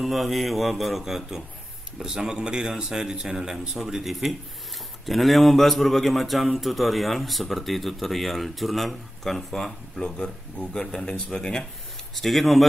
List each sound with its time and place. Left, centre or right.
0.0 s speech: centre; by 2.7 s right
2.7 s speech: centre
12.2 s speech: centre